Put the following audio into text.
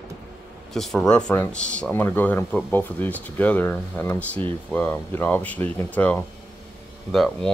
Just for reference, I'm gonna go ahead and put both of these together and let me see if, you know, obviously you can tell that